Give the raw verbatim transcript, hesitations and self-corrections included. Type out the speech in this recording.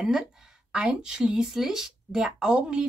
Einschließlich der Augenlider.